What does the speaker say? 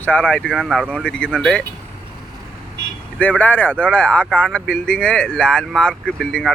ഉഷാറായിട്ട് ഇങ്ങനെ നടന്നുകൊണ്ടിരിക്കുന്നുണ്ട്. ഇത് എവിടെ അറിയാം? അതവിടെ ആ കാണുന്ന building landmark building.